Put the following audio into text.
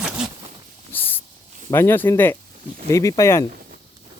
Psst. Banyos, hindi. Baby pa yan.